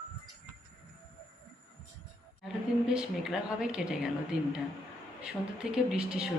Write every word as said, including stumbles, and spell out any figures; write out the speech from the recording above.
সারাদিন বেশ মেঘলাভাবে কেটে গেল দিনটা। সন্ধ্যা থেকে বৃষ্টি শুরু।